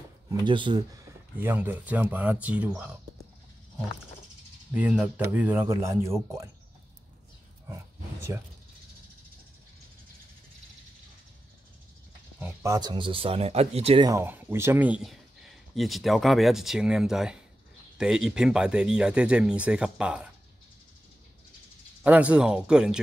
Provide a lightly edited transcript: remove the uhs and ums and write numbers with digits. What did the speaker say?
我们就是一样的，这样把它记录好。哦，BMW 的那个燃油管，哦，这，哦，8×13的，啊，伊这个吼，为啥物伊一条敢卖啊1000呢？毋知？第一，伊品牌；第二，内底这面色较饱啦。啊，但是吼，我个人觉。